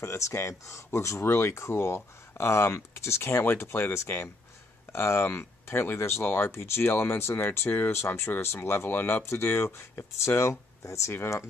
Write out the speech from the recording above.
For this game. Looks really cool. Just can't wait to play this game. Apparently there's little RPG elements in there too, so I'm sure there's some leveling up to do. If so, that's even